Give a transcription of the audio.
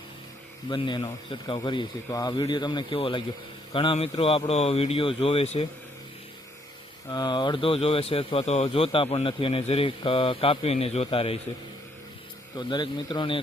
બંનેનો છંટકાવ કરીએ છીએ. તો આ વિડીયો તમને કેવો લાગ્યો? ઘણા મિત્રો આપણો વિડીયો જોવે છે, અડધો જોવે છે અથવા તો જોતા પણ નથી અને જરીક કાપીને જોતા રહે છે. તો દરેક મિત્રોને.